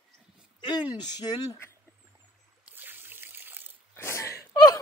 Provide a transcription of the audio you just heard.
Unnskyld!